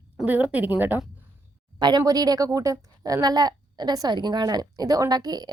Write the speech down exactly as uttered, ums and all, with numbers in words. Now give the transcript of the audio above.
വീർത്തിരിക്കും കേട്ടോ. പഴംപൊരിയുടെയൊക്കെ കൂട്ട് നല്ല രസമായിരിക്കും കാണാൻ. ഇത് ഉണ്ടാക്കി.